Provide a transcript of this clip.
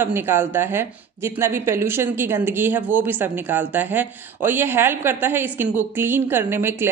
निकालता है, जितना भी पोल्यूशन की गंदगी है वो भी सब निकालता है। और ये हेल्प करता है स्किन को क्लीन करने में,